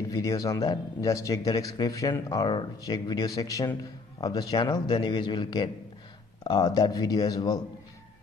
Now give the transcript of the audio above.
Videos on that. Just check the description or check video section of the channel, then you guys will get that video as well.